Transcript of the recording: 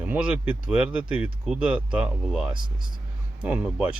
Може підтвердити, відкуда та власність. Ну, ми бачимо.